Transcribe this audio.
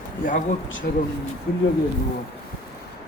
야곱처럼 들녘에 누워.